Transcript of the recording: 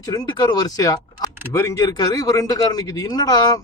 ரெண்டு கார் வரிசையா, இவர் இங்க இருக்காரு, இவர் ரெண்டு கார் நிக்குது. என்னடா?